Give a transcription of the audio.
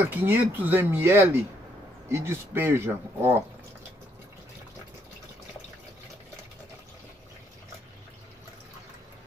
500 ml e despeja, ó.